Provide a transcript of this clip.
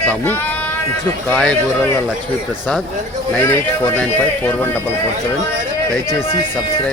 ఇట్లు కాయగూరల లక్ష్మీప్రసాద్, 9849541447. దయచేసి సబ్స్క్రైబ్.